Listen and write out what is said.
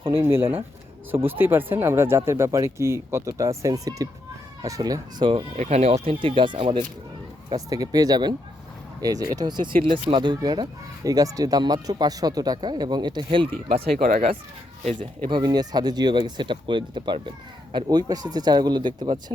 কখনোই মেলে না। সো বুঝতেই পারছেন আমরা জাতের ব্যাপারে কি কতটা সেন্সিটিভ আসলে। সো এখানে অথেন্টিক গাছ আমাদের কাছ থেকে পেয়ে যাবেন। এই যে এটা হচ্ছে সিডলেস মাধবী পেয়ারা। এই গাছটির দাম মাত্র 500 টাকা এবং এটা হেলদি বাছাই করা গাছ। এই যে এভাবে নিয়ে ছাদে জিও ব্যাগে সেট আপ করে দিতে পারবেন। আর ওই পাশে যে চারাগুলো দেখতে পাচ্ছেন।